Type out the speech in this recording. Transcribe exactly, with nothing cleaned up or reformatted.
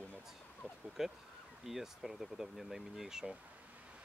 Północ od Phuket i jest prawdopodobnie najmniejszą.